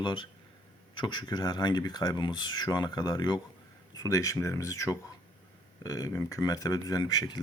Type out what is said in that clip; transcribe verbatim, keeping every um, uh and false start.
Çok şükür herhangi bir kaybımız şu ana kadar yok. Su değişimlerimizi çok e, mümkün mertebe düzenli bir şekilde.